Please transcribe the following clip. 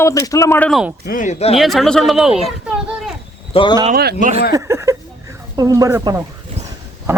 ಅವತ್ತು ಇಷ್ಟೆಲ್ಲ ಮಾಡೇವು ನಾವು. ಏನ್ ಸಣ್ಣ ಸಣ್ಣ ಅದಾವು. ನಾವ ಬರ್ರಪ್ಪ ನಾವು.